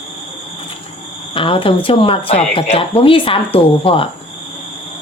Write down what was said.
เอาท่านผู้ชมมักชอบกระจัดบ่มีสามตัวพ่อ